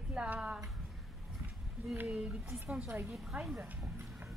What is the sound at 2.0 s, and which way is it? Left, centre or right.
Speech, centre.